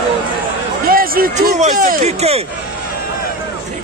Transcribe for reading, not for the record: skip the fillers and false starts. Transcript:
Bježi, Čuvaj se, Kike!